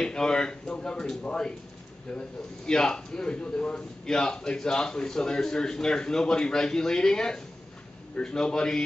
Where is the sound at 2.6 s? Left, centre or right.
Centre.